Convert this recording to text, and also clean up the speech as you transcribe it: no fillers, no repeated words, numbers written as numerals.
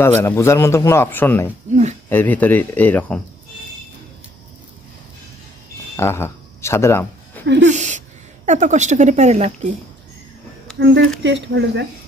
যায় না, বোঝার মতো কোনো অপশন নাই এর ভিতরে এইরকম। আহা, স্বাদের আম। এত কষ্ট করে পারে লাভ কি? আমাদের টেস্ট ভালো যায়।